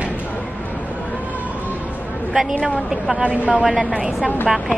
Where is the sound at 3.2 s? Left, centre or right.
Right.